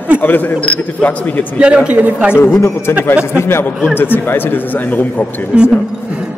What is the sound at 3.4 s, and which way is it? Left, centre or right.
Speech, left.